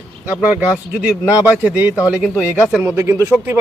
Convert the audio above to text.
আপনার গাছ যদি না বাঁচে দিই তাহলে কিন্তু এই গাছের মধ্যে কিন্তু শক্তি।